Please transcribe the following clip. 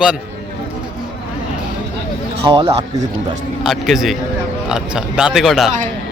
খাওয়ালে 8 কেজি পর্যন্ত আসবে। 8 কেজি। আচ্ছা, দাঁতে কটা?